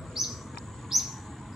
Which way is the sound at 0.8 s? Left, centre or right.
Centre.